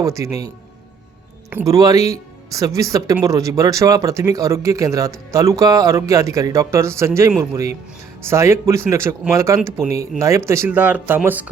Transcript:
वतीने गुरुवारी 26 सप्टेंबर रोजी बरडशेवाळा प्राथमिक आरोग्य केंद्रात तालुका आरोग्य अधिकारी डॉक्टर संजय मुरमुरे, सहाय्यक पोलीस निरीक्षक उमाकांत पुणे, नायब तहसीलदार तामसकर.